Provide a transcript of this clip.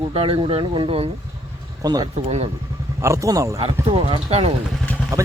കൂട്ടാളിയും കൂടെയാണ് കൊണ്ടുവന്ന് കൊന്നത്. അറുത്ത് കൊന്നത്. അറുത്തു കൊന്നാണല്ലേ? അറുത്താണ് കൊന്നത്. അപ്പം.